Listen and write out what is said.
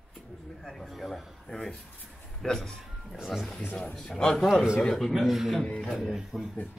Καλά. Εμείς. Γεια σας. Α, καλά, ρε, ναι.